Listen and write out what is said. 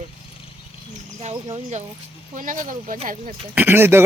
जाऊ, घेऊन जाऊ. फोन नका करू पण सारखं सारखं. दगड.